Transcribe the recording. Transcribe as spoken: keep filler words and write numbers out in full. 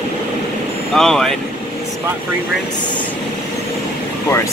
Oh, and spot fragrance, of course.